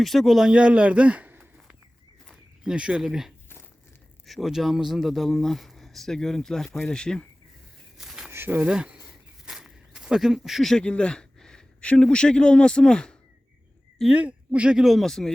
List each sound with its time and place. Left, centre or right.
0.0 s speech: centre
0.5 s a man's voice: right
2.6 s speech: right
3.0 s speech: centre
7.9 s a sound: centre
8.6 s speech: right
9.5 s walk: centre
10.2 s speech: centre
10.8 s a sound: left
11.8 s a man's voice: left
14.1 s speech: right
14.8 s speech: centre
15.0 s speech: centre